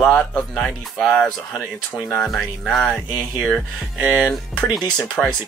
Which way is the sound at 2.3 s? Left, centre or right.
Centre.